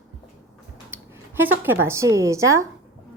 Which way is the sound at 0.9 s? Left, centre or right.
Centre.